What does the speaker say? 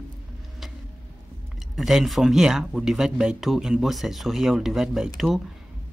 Then from here we'll divide by 2 in both sides. So here we'll divide by 2.